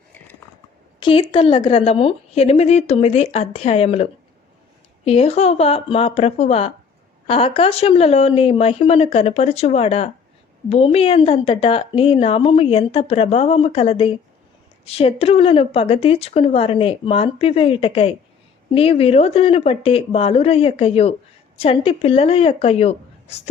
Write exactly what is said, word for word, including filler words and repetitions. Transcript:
కీర్తనల గ్రంథము ఎనిమిది తొమ్మిది అధ్యాయములు. యెహోవా మా ప్రభువా, ఆకాశములలో నీ మహిమను కనుపరుచువాడా, భూమి అందంతటా నీ నామము ఎంత ప్రభావము కలది. శత్రువులను పగ తీర్చుకుని వారిని మాన్పివేయుటకై నీ విరోధులను బట్టి బాలుర యొక్కయు చంటి పిల్లల యొక్కయు.